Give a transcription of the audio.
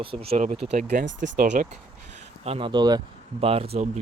Sposób, że robię tutaj gęsty stożek, a na dole bardzo